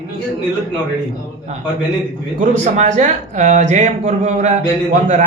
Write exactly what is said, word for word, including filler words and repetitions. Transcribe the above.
ನಿಲ್ಲಕ್ ನಾವು ರೆಡಿ, ಅವ್ರ ಬೆನ್ನಿಂದಿದ್ವಿ. ಕುರುಬ ಸಮಾಜ, ಜೆ ಎಂ ಕುರುಬ ಅವರ ಬೆನ್ನಿಂದ. ಒಂದು.